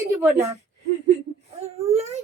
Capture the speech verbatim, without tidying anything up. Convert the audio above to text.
দিব না।